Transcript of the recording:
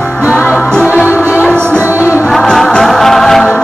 Nothing gets me high.